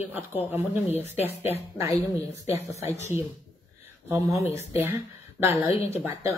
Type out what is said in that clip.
អត់កកមុនខ្ញុំរៀងស្ទះស្ទះដៃខ្ញុំរៀងស្ទះសរសៃឈាមហមហមរៀងស្ទះដល់ឥឡូវយើងច្បាច់ទៅ។